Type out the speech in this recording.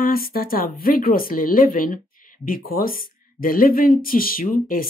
That are vigorously living because the living tissue is